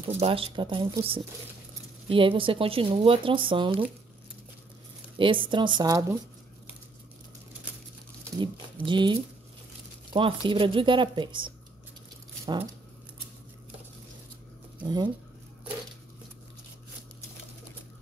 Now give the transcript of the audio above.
Por baixo, cá tá indo por cima. E aí você continua trançando esse trançado com a fibra do igarapés, tá? Uhum.